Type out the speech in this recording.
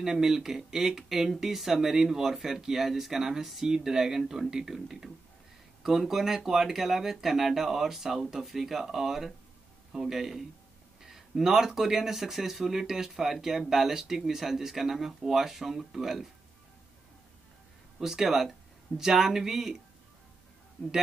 ने मिलके एक anti submarine warfare किया है जिसका नाम है सी ड्रैगन 2022। कौन कौन है क्वाड के अलावा? कनाडा और साउथ अफ्रीका और हो गया यही। नॉर्थ कोरिया ने successfully test fire किया है बैलिस्टिक मिसाइल जिसका नाम है हुआसोंग 12। उसके बाद जानवी।